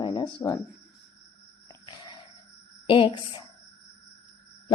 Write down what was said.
Minus one x.